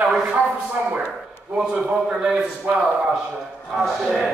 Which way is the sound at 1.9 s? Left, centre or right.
Centre.